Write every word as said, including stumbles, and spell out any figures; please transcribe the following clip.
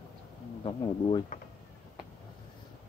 Đóng vào đuôi.